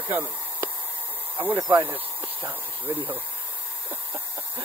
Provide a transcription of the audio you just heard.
Coming. I wonder if I just stop this video.